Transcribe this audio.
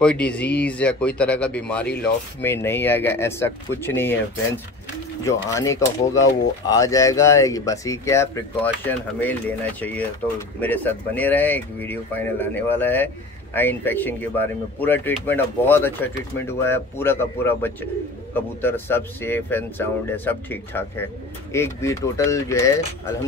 कोई डिजीज़ या कोई तरह का बीमारी लॉफ्ट में नहीं आएगा, ऐसा कुछ नहीं है फ्रेंड्स। जो आने का होगा वो आ जाएगा। ये बस ही क्या प्रिकॉशन हमें लेना चाहिए। तो मेरे साथ बने रहें, एक वीडियो फाइनल आने वाला है आई इन्फेक्शन के बारे में पूरा ट्रीटमेंट। अब बहुत अच्छा ट्रीटमेंट हुआ है, पूरा का पूरा बच्चा कबूतर सब safe and sound है, सब ठीक ठाक है। एक भी टोटल जो है।